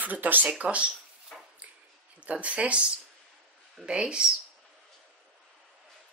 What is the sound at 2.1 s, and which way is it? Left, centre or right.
Speech, right.